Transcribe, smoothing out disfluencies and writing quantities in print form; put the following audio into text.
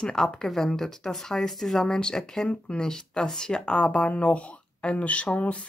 Abgewendet. Das heißt, dieser Mensch erkennt nicht, dass hier aber noch eine Chance